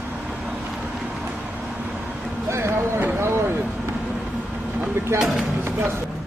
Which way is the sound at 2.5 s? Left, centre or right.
Right.